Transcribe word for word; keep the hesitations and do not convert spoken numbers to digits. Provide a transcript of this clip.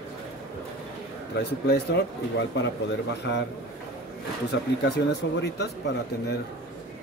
Trae su Play Store, igual para poder bajar tus aplicaciones favoritas para tener.